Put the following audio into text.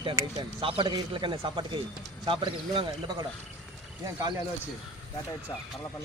Right hand. சாப்பாடு கை இருக்குல்ல கண்ணு, சாப்பாட்டு கை, சாப்பாடு கை. இங்கே வாங்க, இந்த பக்கம். ஏன் காலையில் அழுவாச்சு? லேட் ஆயிடுச்சா? பரவாயில்ல.